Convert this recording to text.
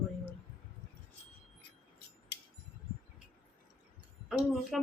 আমি মশলা।